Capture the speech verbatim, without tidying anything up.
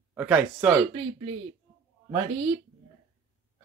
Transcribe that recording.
Okay, so... Bleep, bleep, bleep. Mate. Beep.